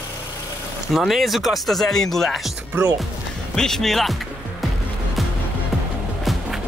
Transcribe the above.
Na nézzük azt az elindulást, bro! Wish me luck!